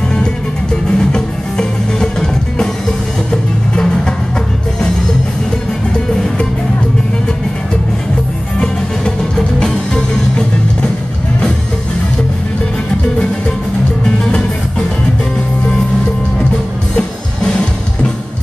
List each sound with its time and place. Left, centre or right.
0.9 s music: centre